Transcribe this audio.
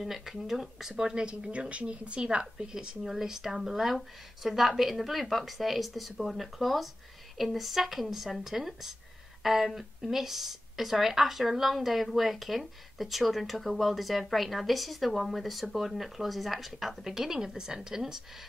Subordinating conjunction. You can see that because it's in your list down below. So that bit in the blue box there is the subordinate clause. In the second sentence, after a long day of working, the children took a well-deserved break. Now this is the one where the subordinate clause is actually at the beginning of the sentence.